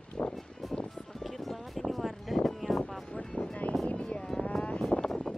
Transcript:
So cute banget ini Wardah demi apapun. Nah ini dia.